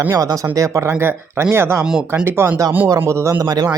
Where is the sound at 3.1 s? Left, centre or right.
Right.